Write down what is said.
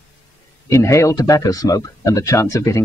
Inhale tobacco smoke and the chance of getting